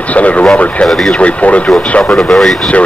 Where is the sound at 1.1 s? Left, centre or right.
Left.